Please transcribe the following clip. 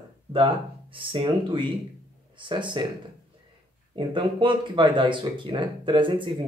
Dá 160. Então, quanto que vai dar isso aqui, né? 320